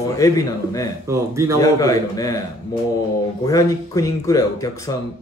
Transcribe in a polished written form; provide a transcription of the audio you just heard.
海老名のね、うん、ビナウォーク野外のね、もう500人くらいお客さん。